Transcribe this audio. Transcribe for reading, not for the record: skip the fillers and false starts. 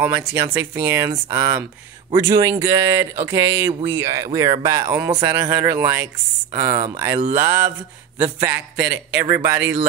All my Teyonce fans, we're doing good, okay? We are about almost at 100 likes. I love the fact that everybody